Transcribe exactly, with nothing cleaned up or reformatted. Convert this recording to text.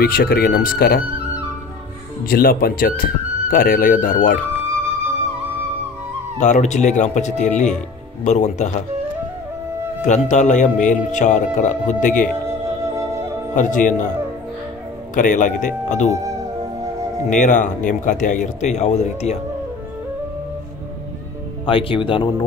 ವೀಕ್ಷಕರಿಗೆ ನಮಸ್ಕಾರ. ಜಿಲ್ಲಾ ಪಂಚಾಯತ್ ಕಾರ್ಯಾಲಯ ಧಾರವಾಡ, ಧಾರವಾಡ ಜಿಲ್ಲೆ ಗ್ರಾಮ ಪಂಚಾಯತಿಯಲ್ಲಿ ಬರುವಂತಹ ಗ್ರಂಥಾಲಯ ಮೇಲ್ವಿಚಾರಕರ ಹುದ್ದೆಗೆ ಅರ್ಜಿಯನ್ನು ಕರೆಯಲಾಗಿದೆ. ಅದು ನೇರ ನೇಮಕಾತಿಯಾಗಿರುತ್ತೆ. ಯಾವುದೇ ರೀತಿಯ ಆಯ್ಕೆ ವಿಧಾನವನ್ನು.